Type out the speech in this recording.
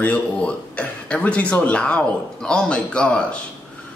Real old. Everything's so loud. Oh my gosh.